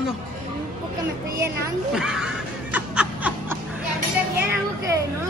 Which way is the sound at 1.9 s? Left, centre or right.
Centre.